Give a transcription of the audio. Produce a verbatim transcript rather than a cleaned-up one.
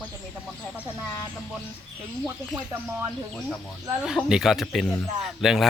ก็จะมีตำบลไทยพัฒนาตำบลถึงห้วยห้วยตะมอนถึง ห้วยตะมอน ละลม นี่ก็จะเป็นเรื่องเล่า